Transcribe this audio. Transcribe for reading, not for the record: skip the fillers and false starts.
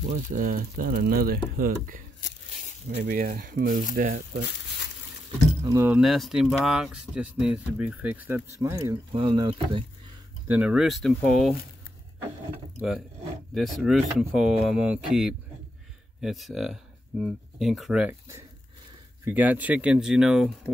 Was I thought another hook. Maybe I moved that, but a little nesting box just needs to be fixed up. This might even, well, no, then a roosting pole, but this roosting pole I won't keep. It's incorrect. If you got chickens, you know